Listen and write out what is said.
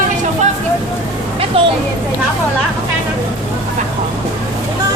ให้โชเฟอร์ แม่ตุง ขาพอละ เอาไปนะ